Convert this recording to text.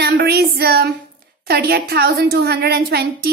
Number is 38,220.